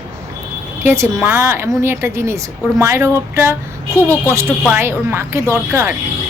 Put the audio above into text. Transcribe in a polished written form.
ঠিক আছে, মা এমনই একটা জিনিস, ওর মায়ের অভাবটা খুব ও কষ্ট পায়, ওর মাকে দরকার।